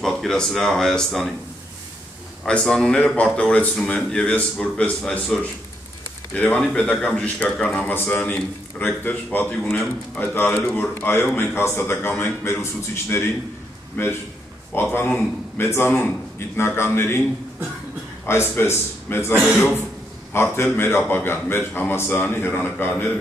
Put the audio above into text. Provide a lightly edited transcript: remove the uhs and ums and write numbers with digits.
Պատկերասրահը Հայաստանին։ Այս անունները պարտավորեցնում են, եւ ես որպես այսօր Երևանի Պետական Բժշկական Համալսարանի ռեկտոր պատիվ ունեմ հայտարարելու, որ այո, մենք հաստատակամ ենք մեր ուսուցիչներին, մեր պատվանուն, մեծանուն գիտնականներին այսպես մեծարելով հարթել մեր ապագան, մեր համալսարանի հեռանկարները։